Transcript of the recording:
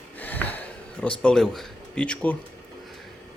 Розпалив пічку.